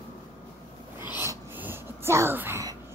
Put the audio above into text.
It's over.